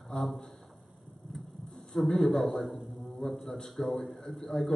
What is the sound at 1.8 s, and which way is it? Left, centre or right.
A man's voice, centre.